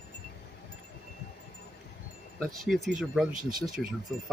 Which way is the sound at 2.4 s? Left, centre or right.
Centre.